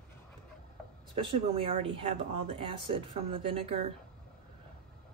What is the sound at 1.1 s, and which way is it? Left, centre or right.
Speech, centre.